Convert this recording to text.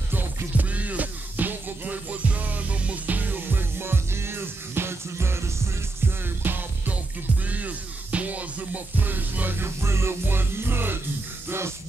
Off the Benz, broke a paper down, I'ma still make my ends. 1996 came off the Benz. Boys in my face like it really wasn't nothing. That's